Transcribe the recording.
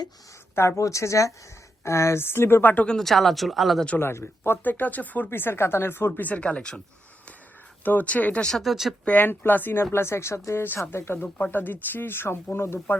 তারপর হচ্ছে যে স্লিভের পার্টও কিন্তু আলাদা চলে আসবে। প্রত্যেকটা হচ্ছে 4 পিসের কাতানের 4 পিসের কালেকশন। তো হচ্ছে এটার সাথে হচ্ছে pant plus inner plus একসাথে, সাথে একটা দোপাট্টা দিচ্ছি, সম্পূর্ণ দোপাট্টা।